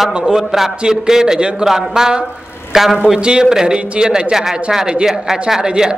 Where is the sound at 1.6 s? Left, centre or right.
Centre.